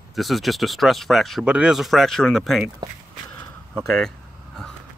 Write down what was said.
This is just a stress fracture, but it is a fracture in the paint. Okay.